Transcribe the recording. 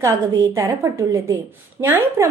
தரப்பட்டுள்ளது. நியாயப்பிரமாண.